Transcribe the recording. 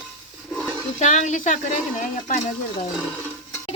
ती चांगली साखर आहे की नाही, या पाण्यात विरघळून.